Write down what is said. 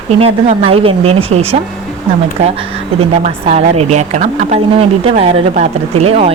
ഇനി അത് നന്നായി വെന്തതിന് ശേഷം നമുക്ക് ഇതിന്റെ മസാല റെഡിയാക്കണം. അപ്പോൾ അതിന് വേണ്ടിയിട്ട് വേറൊരു പാത്രത്തിൽ